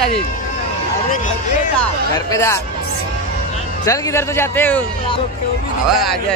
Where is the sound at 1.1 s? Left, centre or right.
Left.